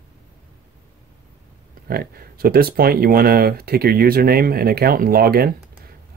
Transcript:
All right, so at this point you want to take your username and account and log in.